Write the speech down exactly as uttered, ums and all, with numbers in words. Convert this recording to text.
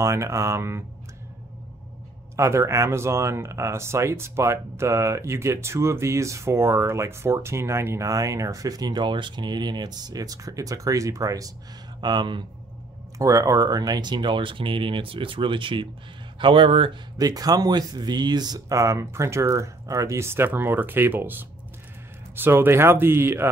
On um, other Amazon uh, sites, but the you get two of these for like fourteen ninety-nine or fifteen dollars Canadian. It's it's it's a crazy price, um, or, or or nineteen dollars Canadian. It's it's really cheap. However, they come with these um, printer or these stepper motor cables. So they have the uh,